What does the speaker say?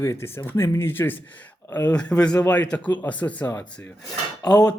Дивитися. Вони мені щось визивають таку асоціацію. А от